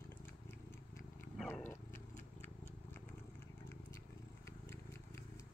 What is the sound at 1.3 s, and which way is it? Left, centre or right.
Roaring cats, centre.